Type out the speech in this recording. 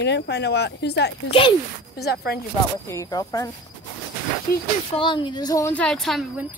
You didn't find out who's that? Who's that friend you brought with you? Your girlfriend? She's been following me this whole entire time I went.